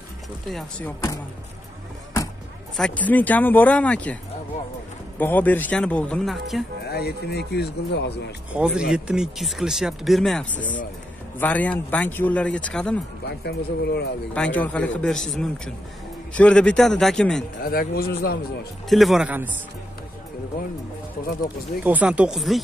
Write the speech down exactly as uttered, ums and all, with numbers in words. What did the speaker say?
Cho'ta yaxshi yoqdi. Sakkiz ming kami borami aka? Ha, bor, bor. Baho berishgani bo'ldimi naqdga? Ha, yetti ming ikki yuz qildi hozir mana shu. Hozir yetti ming ikki yuz qilishyapti, bermayapsiz. Variant bank yo'llariga chiqadimi? Bankdan bo'lsa bo'laveradi. Bank orqali qilib berishingiz mumkin. Shu yerda bitadi dokument. Ha, dokument o'zimizdanmiz mashina. Telefon raqamingiz? Telefon to'qson to'qqizlik. to'qson to'qqizlik.